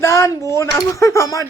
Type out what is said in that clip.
দান বোন আমার আমার।